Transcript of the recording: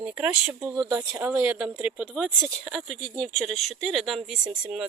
Не краще було дати, але я дам 3 по 20, а тоді днів через 4 дам 8-17.